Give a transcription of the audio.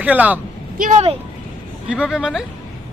খেলাম। কিভাবে? কিভাবে মানে?